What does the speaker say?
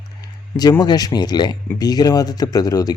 ജമ്മു കാശ്മീരിലെ ഭീകരവാദത്തെ പ്രതിരോധിക്കാൻ.